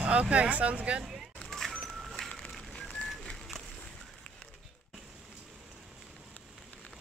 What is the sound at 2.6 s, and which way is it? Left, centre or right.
Bird, centre.